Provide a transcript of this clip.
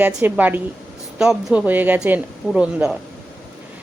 গেছে বাড়ি, স্তব্ধ হয়ে গেছেন পুরন্দর।